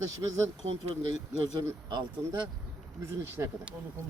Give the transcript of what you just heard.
Arkadaşımızın kontrolünde, gözlem altında büzün içine kadar.